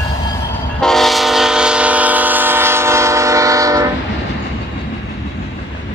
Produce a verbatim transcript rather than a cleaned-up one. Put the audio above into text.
(no speech)